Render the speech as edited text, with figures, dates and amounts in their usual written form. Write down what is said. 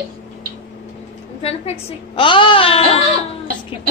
I'm trying to pick six. Oh!